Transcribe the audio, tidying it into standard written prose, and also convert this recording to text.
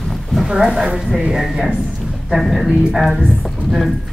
For us, I would say yes, definitely. The